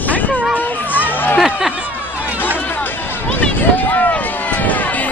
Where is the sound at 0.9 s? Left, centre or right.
Left.